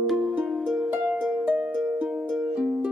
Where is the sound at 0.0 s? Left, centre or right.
Centre.